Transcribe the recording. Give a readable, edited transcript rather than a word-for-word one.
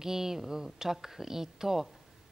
Čak i to.